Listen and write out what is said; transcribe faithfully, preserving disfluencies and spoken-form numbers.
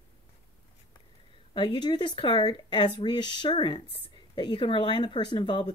Uh, you drew this card as reassurance that you can rely on the person involved with.